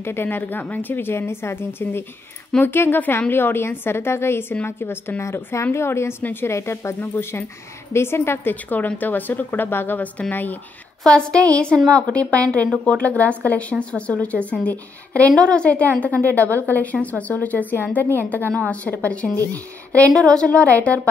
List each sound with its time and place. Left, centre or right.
0.0 s a woman's voice: left
11.1 s a woman's voice: centre
20.1 s a woman's voice: centre
20.4 s a woman's voice: centre